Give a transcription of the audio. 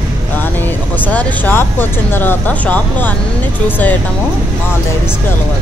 కానీ ఒకసారి షాప్కి వచ్చిన తర్వాత షాప్లో అన్నీ చూసేయటము మా లేడీస్కి అలవాటు.